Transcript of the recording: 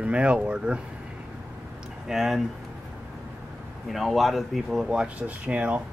Mail order. And, you know, a lot of the people that watch this channel